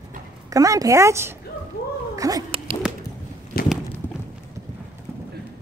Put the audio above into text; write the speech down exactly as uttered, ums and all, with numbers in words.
Come on, Patch. Come on.